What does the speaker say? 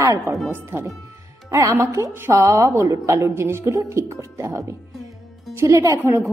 তার কর্মস্থলে, আর আমাকে সব ওলট পালট জিনিসগুলো ঠিক করতে হবে। ছেলেটা এখনো।